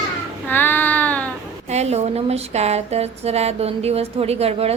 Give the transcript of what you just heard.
हा. हॅलो, नमस्कार. तर जरा 2 दिवस थोडी गडबड.